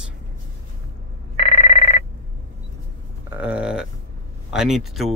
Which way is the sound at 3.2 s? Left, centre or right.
Centre.